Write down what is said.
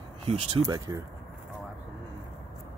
Huge tube back here. Oh, absolutely.